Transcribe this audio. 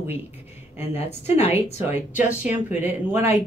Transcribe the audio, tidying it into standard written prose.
Week, and that's tonight. So I just shampooed it, and what I